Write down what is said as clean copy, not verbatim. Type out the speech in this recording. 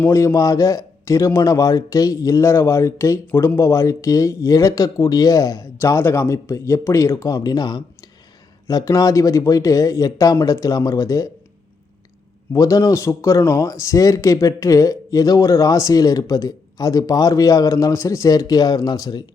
மூலியமாக திருமண வாழ்க்கை, இல்லற வாழ்க்கை, குடும்ப வாழ்க்கையை இழக்கக்கூடிய ஜாதக அமைப்பு எப்படி இருக்கும் அப்படின்னா, லக்னாதிபதி போயிட்டு 8ஆம் இடத்தில் அமர்வது, புதனும் சுக்கிரனும் சேர்க்கை பெற்று ஏதோ ஒரு ராசியில் இருப்பது, அது பார்வையாக இருந்தாலும் சரி சேர்க்கையாக இருந்தாலும் சரி.